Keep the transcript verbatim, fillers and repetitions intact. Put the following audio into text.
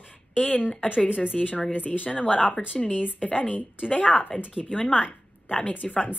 in a trade association organization and what opportunities, if any, do they have, and to keep you in mind. That makes you front and